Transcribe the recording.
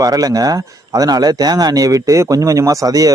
வரலைங்க. அதனால தேங்காய் எண்ணெயை விட்டு கொஞ்சம் கொஞ்சமாக சதையை.